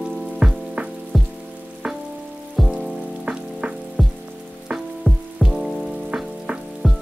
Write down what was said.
(no speech)